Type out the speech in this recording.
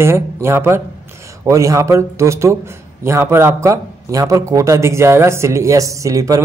हैं यहाँ पर। और यहाँ पर दोस्तों यहाँ पर आपका यहाँ पर कोटा दिख जाएगा, यस स्लीपर।